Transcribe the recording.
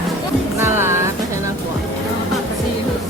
น่ารักไม่ใช่น่ากลัว